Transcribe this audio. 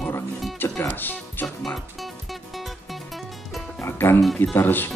Orang yang cerdas, cermat. Akan kita.